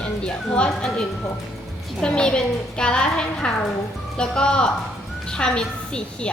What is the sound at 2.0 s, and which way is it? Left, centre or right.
A woman's voice, centre.